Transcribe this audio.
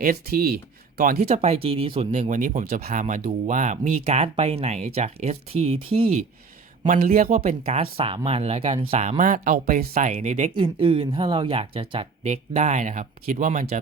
ST ก่อนที่จะไป GD01 วันนี้ผมจะพามาดูว่ามีการ์ดใบไหนจาก ST ที่ มันเรียกว่าเป็นการ์ดสามัญแล้วกันสามารถเอาไปใส่ใน deck อื่นๆ ถ้าเราอยากจะจัด deck ได้นะครับ คิดว่ามันจะ